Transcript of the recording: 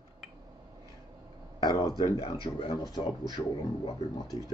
Ərazilərində ən çox və ən az saat qurşağı olan müvafiq materiklər.